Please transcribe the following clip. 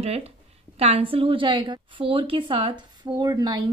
Cancel हो जाएगा 4 के साथ, 4 9।